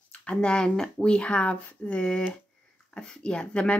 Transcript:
And then we have the